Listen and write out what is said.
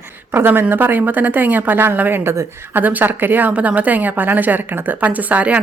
പ്രഥമൻ എന്ന് പറയുമ്പോൾ തന്നെ തേങ്ങാപ്പാലാണല്ലോ വേണ്ടത്. അതും ശർക്കരയാകുമ്പോൾ നമ്മൾ തേങ്ങാപ്പാലാണ് ചേർക്കണത്. പഞ്ചസാര.